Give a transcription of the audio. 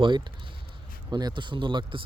White, মানে এত সুন্দর লাগতেছে।